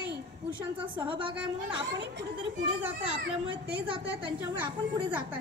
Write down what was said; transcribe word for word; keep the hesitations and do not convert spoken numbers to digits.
नाही, पुरुषांचा सहभाग आहे म्हणून आपणही कुठेतरी पुढे जात आहे. आपल्यामुळे ते जात आहे, त्यांच्यामुळे आपण पुढे जात आहे.